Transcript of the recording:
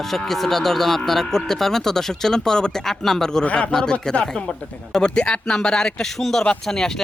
দর্শক কিছুটা দরদাম আপনারা করতে পারবেন। তো দর্শক চলুন পরবর্তী 8 নাম্বার গরুটা আপনাদেরকে দেখাই। পরবর্তী 8 নাম্বার আরেকটা সুন্দর বাচ্চা নিয়ে আসলেন।